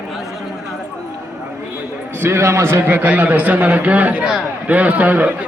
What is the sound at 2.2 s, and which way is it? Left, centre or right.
Speech, right.